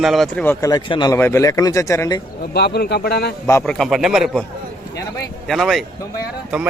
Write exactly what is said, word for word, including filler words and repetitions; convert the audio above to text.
నలభై త్రీ ఒక లక్ష నలభై వేలు. ఎక్కడి నుంచి వచ్చారండి? బాపురం కంపడానా. బాపురం కంపెనీ. మరి ఎనభై. ఎనభై. తొంభై ఆరు. తొంభై.